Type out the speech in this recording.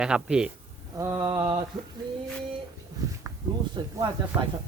ครับพี่ ชุดนี้ รู้สึกว่าจะใส่ส